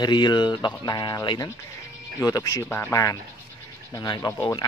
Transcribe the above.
រៀលដោះដាលអីហ្នឹងយកទៅព្យាបាលបានហ្នឹងហើយបងប្អូន។